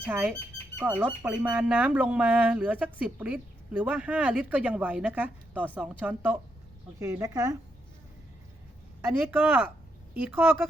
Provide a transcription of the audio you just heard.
ใช้ก็ลดปริมาณน้ำลงมาเหลือสัก 10 ลิตร หรือว่า 5 ลิตรก็ยังไหวนะคะ ต่อ 2 ช้อนโต๊ะ โอเคนะคะ อันนี้ก็อีกข้อก็